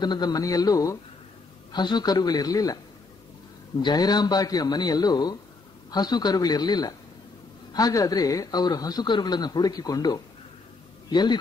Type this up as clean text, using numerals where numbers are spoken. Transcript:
ಮನೆಯಲ್ಲೂ ಹಸು ಕರುಗಳಿರಲಿಲ್ಲ, ಜಯರಾಮ್ ಬಾಟಿಯ ಮನೆಯಲ್ಲೂ ಹಸು ಕರುಗಳಿರಲಿಲ್ಲ. ಹಾಗಾದ್ರೆ ಅವರು ಹಸು ಕರುಗಳನ್ನು ಹುಡುಕಿಕೊಂಡು ಎಲ್ಲಿ